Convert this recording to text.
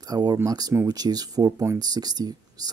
our maximum, which is 4.60.